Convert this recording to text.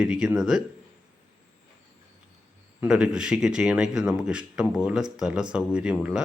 ഇരിക്കുന്നത്. ഒരു കൃഷിക്ക് ചെയ്യണമെങ്കിൽ നമുക്ക് ഇഷ്ടം പോലെ സ്ഥല സൗകര്യമുള്ള.